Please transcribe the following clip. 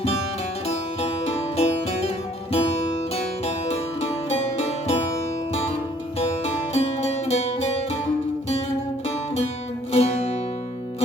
(no speech)